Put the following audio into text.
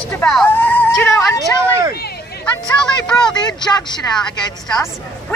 About. Do you know, until they brought the injunction out against us,